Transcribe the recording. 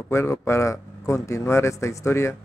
Acuerdo para continuar esta historia.